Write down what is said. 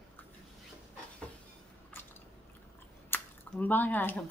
금방 해서.